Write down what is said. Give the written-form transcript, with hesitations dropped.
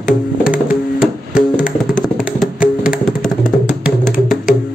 (no speech)